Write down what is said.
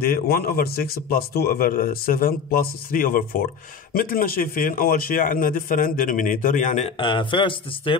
1 over 6 plus 2 over 7 plus 3 over 4. مثل ما شايفين، أول شيء عندنا different denominator، يعني first step.